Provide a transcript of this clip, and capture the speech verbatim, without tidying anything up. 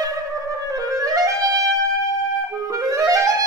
(no speech)